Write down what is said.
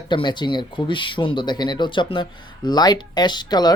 একটা ম্যাচিংয়ের খুবই সুন্দর। দেখেন এটা হচ্ছে আপনার light ash colour.